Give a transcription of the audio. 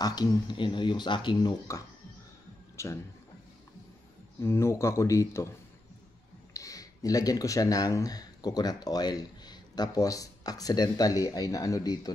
Aking, yung sa aking nuka. Diyan. Yung nuka ko dito. Nilagyan ko siya ng coconut oil. Tapos, accidentally ay naano dito.